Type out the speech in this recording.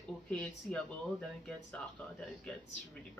Okay, it's seeable, then it gets darker, then it gets really